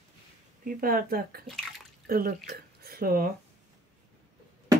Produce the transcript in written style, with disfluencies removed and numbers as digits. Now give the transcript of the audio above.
Bir bardak ılık su.